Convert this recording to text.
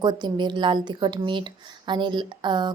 कोथिंबीर, लाल तिखट, मीठ आणि.